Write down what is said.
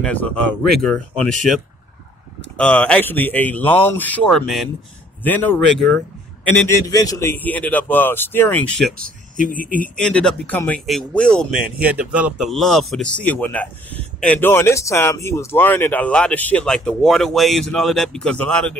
As a rigger on a ship, actually a longshoreman, then a rigger, and then eventually he ended up steering ships. He ended up becoming a wheelman. He had developed a love for the sea and whatnot. And during this time, he was learning a lot of shit like the waterways and all of that, because a lot of the